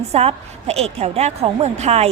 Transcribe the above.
ทรัพย์พระเอกแถวหน้าของเมืองไทย